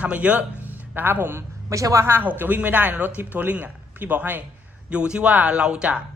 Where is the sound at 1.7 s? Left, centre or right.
Right.